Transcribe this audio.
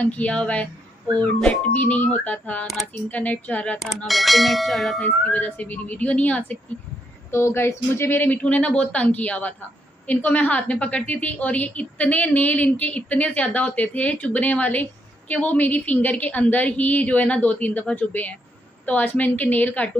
किया हुआ है और नेट भी नहीं होता था, ना सिम का नेट चल रहा था ना वैसे नेट चल रहा था, इसकी वजह से मेरी वीडियो नहीं आ सकती। तो गाइस मुझे मेरे मिठू ने ना बहुत तंग किया हुआ था। इनको मैं हाथ में पकड़ती थी और ये इतने नेल इनके इतने ज़्यादा होते थे चुभने वाले कि वो मेरी फिंगर के अंदर ही जो है ना 2-3 दफ़ा चुभे हैं। तो आज मैं इनके नेल काटूँ।